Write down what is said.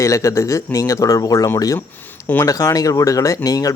இலக்கத்துக்கு நீங்கள் தொடர்பு கொள்ள முடியும். உங்களோட காணிகள் வீடுகளை நீங்கள்.